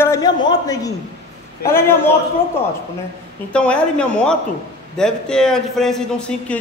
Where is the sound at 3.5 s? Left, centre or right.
Centre.